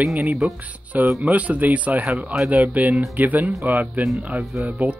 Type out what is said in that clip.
Any books. So most of these I have either been given or I've bought.